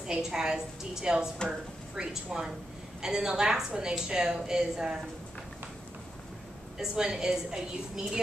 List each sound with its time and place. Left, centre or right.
0.0 s a woman's voice: centre
6.8 s a woman's voice: centre